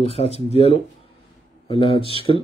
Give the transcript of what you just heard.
الخاتم ديالو على هذا الشكل.